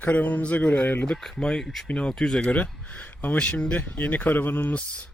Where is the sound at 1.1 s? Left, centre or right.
Centre.